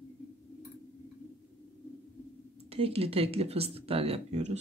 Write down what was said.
Tekli tekli fıstıklar yapıyoruz.